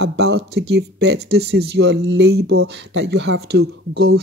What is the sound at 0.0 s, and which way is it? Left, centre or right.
Speech, right.